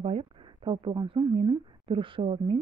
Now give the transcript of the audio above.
Табайық. Тауып болған соң, менің дұрыс жауабыммен.